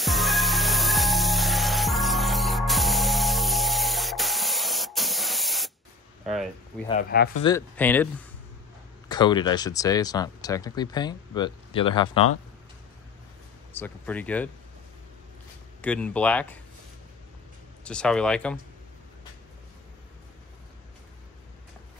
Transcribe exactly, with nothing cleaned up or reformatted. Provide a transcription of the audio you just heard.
All right, we have half of it painted, coated, I should say. It's not technically paint, but the other half not. It's looking pretty good. Good and black, just how we like them.